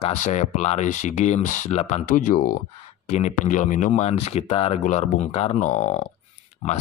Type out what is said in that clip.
Kasep pelari SEA Games 87, kini penjual minuman di sekitar Gelora Bung Karno.